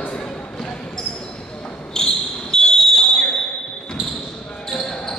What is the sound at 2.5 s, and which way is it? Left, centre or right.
Smoke detector, centre.